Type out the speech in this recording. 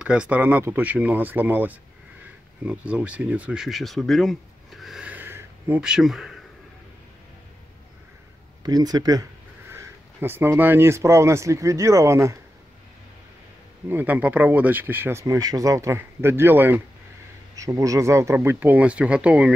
Такая сторона тут очень много сломалась. Вот заусеницу еще сейчас уберем. В общем, в принципе, основная неисправность ликвидирована. Ну и там по проводочке сейчас мы еще завтра доделаем, чтобы уже завтра быть полностью готовыми.